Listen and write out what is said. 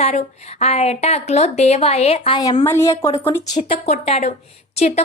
ఆ అటాక్లో దేవాయే ఆ ఎమ్మెల్యే కొడుకుని చిత్త కొట్టాడు. చిత్త.